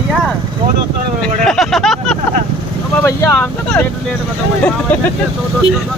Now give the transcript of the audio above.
भैया 100-200 रुपये। भैया हम तो लेट लेट बताओ भैया, 100-200।